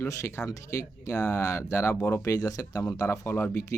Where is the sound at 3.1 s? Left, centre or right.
Left.